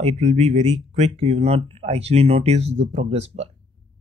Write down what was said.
It will be very quick. You will not actually notice the progress bar.